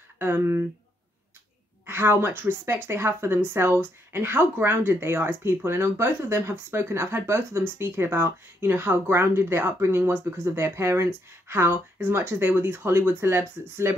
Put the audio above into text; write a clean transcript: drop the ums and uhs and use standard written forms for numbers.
How much respect they have for themselves and how grounded they are as people. And both of them have spoken, I've had both of them speaking about, you know, how grounded their upbringing was because of their parents, how as much as they were these Hollywood celebrities